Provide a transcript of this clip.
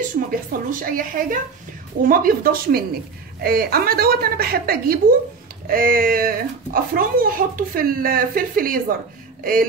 وما بيحصلوش اي حاجة وما بيفضاش منك. اما دوت أنا بحب أجيبه افرمه واحطه في الفريزر.